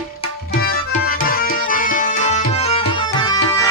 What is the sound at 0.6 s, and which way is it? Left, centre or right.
Tabla, left.